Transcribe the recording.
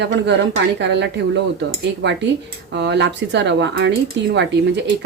आपण गरम पाणी करायला ठेवलं होतं, 1 वाटी लापसीचा रवा आणि 3 वाटी म्हणजे एका.